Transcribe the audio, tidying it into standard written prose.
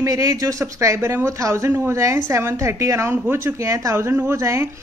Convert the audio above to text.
मेरे जो सब्सक्राइबर हैं वो 1000 हो जाएं, 730 अराउंड हो चुके हैं, 1000 हो जाएं।